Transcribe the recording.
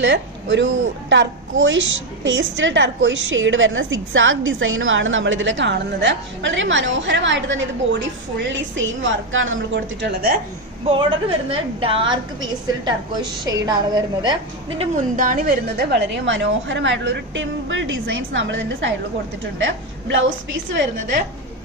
ഒരു turquoise pastel turquoise shade വരുന്ന zigzag ഡിസൈനുമാണ് നമ്മളിതിൽ കാണുന്നത്. വളരെ മനോഹരമായിട്ട് തന്നെ ഇത് body fully same വർക്കാണ് നമ്മൾ കൊടുത്തിട്ടുള്ളത്. ബോർഡർ വരുന്നത് dark pastel turquoise ഷെയ്ഡാണ് വരുന്നത്. ഇതിന്റെ മുന്താണി വരുന്നത് വളരെ മനോഹരമായിട്ടുള്ള ഒരു ടെമ്പിൾ ഡിസൈൻസ് നമ്മൾ ഇതിന്റെ സൈഡിൽ കൊടുത്തിട്ടുണ്ട്. ബ്ലൗസ് പീസ് വരുന്നത്.